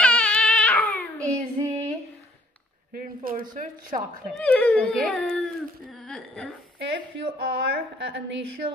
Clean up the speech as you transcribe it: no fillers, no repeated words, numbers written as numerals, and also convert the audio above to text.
Easy reinforcer chocolate. Okay. If you are an initial